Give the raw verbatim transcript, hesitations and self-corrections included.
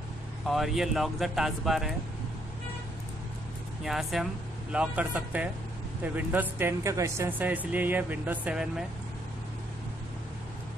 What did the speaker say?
और ये lock the task bar है, यहाँ से हम लॉक कर सकते हैं। तो विंडोज़ टेन के क्वेश्चन है, इसलिए ये विंडोज़ सेवन में।